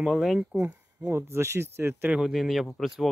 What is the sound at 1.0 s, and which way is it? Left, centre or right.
Speech, right.